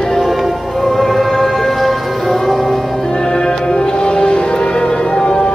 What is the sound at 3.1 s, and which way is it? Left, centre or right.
Music, centre.